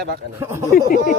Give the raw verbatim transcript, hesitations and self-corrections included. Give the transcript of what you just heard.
บักอันนี้